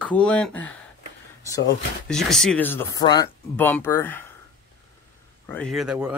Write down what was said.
Koolant. So as you can see, this is the front bumper right here that we're